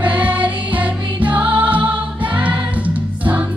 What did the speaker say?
Ready, and we know that.